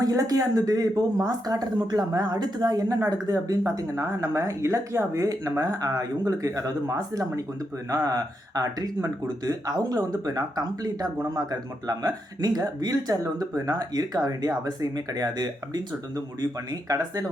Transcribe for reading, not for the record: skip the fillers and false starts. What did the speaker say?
இலக்கியா இருந்துட்டு இப்போ மாஸ் காட்டுறது மட்டும் இல்லாம அடுத்ததா என்ன நடக்குது அப்படின்னு பார்த்தீங்கன்னா, நம்ம இலக்கியாவே நம்ம இவங்களுக்கு அதாவது மாசிலாமணிக்கு வந்து பார்த்தீங்கன்னா ட்ரீட்மெண்ட் கொடுத்து அவங்கள வந்து பார்த்தீங்கன்னா கம்ப்ளீட்டா குணமாக்குறது மட்டும் இல்லாம, நீங்க வீல் சேர்ல வந்து பார்த்தீங்கன்னா இருக்க வேண்டிய அவசியமே கிடையாது அப்படின்னு சொல்லிட்டு வந்து முடிவு பண்ணி கடைசியில.